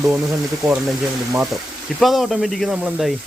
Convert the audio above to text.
കൊണ്ടുപോകുന്ന സമയത്ത് ക്വാറന്റൈൻ ചെയ്യാൻ വേണ്ടി മാത്രം. ഇപ്പോൾ അത് ഓട്ടോമാറ്റിക് നമ്മളെന്തായി?